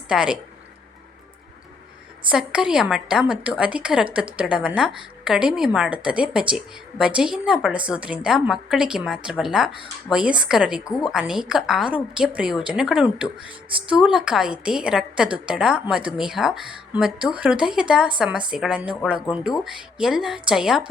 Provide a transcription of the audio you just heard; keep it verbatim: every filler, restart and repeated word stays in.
ತಾರೆ. ಸಕ್ಕರೆಯ ಮಟ್ಟ ಮತ್ತು ಅಧಿಕ ರಕ್ತದೊತ್ತಡವನ್ನು ಕಡಿಮೆ ಮಾಡುತ್ತದೆ ಬಜೆ. ಬಜೆಯನ್ನು ಬಳಸೋದ್ರಿಂದ ಮಕ್ಕಳಿಗೆ ಮಾತ್ರವಲ್ಲ, ವಯಸ್ಕರರಿಗೂ ಅನೇಕ ಆರೋಗ್ಯ ಪ್ರಯೋಜನಗಳುಂಟು. ಸ್ಥೂಲಕಾಯತೆ, ರಕ್ತದೊತ್ತಡ, ಮಧುಮೇಹ ಮತ್ತು ಹೃದಯದ ಸಮಸ್ಯೆಗಳನ್ನು ಒಳಗೊಂಡು ಎಲ್ಲ ಚಯಾಪಚಯ.